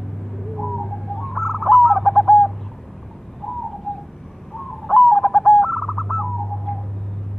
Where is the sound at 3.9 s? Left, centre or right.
Centre.